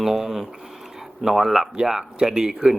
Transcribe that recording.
งง นอนหลับยากจะดีขึ้น